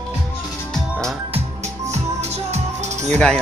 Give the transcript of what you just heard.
Đó. Nhiêu đây.